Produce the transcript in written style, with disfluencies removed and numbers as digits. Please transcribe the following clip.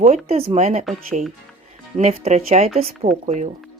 Зводьте з мене очей, не втрачайте спокою.